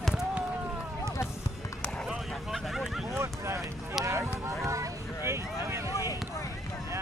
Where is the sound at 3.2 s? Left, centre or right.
Right.